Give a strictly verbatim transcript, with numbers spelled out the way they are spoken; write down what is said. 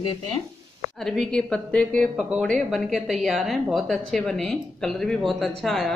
लेते हैं। अरबी के पत्ते के पकौड़े बनके तैयार हैं, बहुत अच्छे बने, कलर भी बहुत अच्छा आया।